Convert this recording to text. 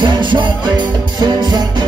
Sensual, sensual.